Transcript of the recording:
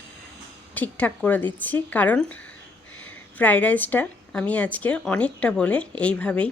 ঠিকঠাক করে দিচ্ছি, কারণ ফ্রাইড রাইসটা আমি আজকে অনেকটা বলে এইভাবেই।